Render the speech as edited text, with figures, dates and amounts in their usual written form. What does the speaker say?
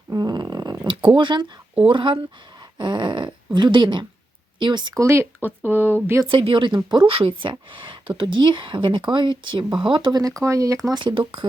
кожен орган в людини. І ось коли цей біоритм порушується, то тоді багато виникає як наслідок.